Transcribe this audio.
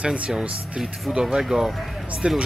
Esencją street foodowego stylu.